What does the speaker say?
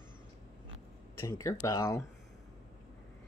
Tinkerbell.